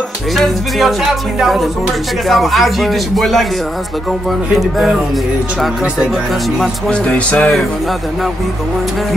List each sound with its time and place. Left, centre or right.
0.4 s speech: centre
4.6 s speech: centre
6.9 s music: centre